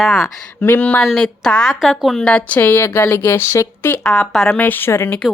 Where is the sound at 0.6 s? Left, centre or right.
Left.